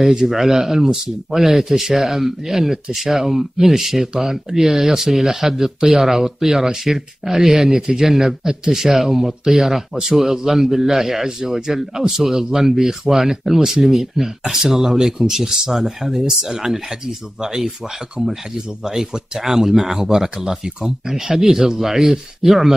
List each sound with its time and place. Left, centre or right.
0.1 s speech: centre